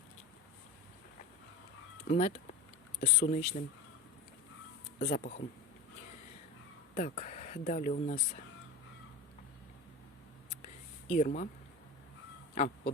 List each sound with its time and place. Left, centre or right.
2.0 s speech: left
4.9 s speech: left
6.9 s speech: left
11.1 s speech: left
12.5 s a sound: left